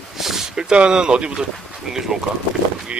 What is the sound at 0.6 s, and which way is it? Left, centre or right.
Speech, right.